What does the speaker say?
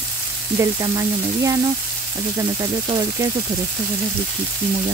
Del tamaño mediano. Hasta se me salió todo el queso, pero esto huele riquísimo. Ya.